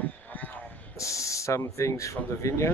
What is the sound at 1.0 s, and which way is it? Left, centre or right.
Speech, left.